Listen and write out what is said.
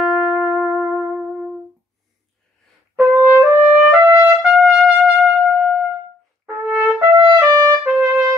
(no speech)